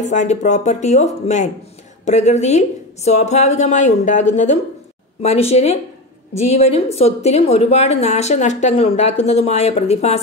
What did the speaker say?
And property of man. പ്രകൃതിയിൽ സ്വാഭാവികമായി ഉണ്ടാകുന്നതും മനുഷ്യന് ജീവനും സ്വത്തിലും ഒരുപാട് നാശനഷ്ടങ്ങൾ ഉണ്ടാക്കുന്നതുമായ പ്രതിഭാസ.